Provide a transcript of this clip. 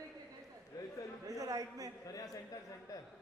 जैसे राइट में। सर यहाँ सेंटर सेंटर।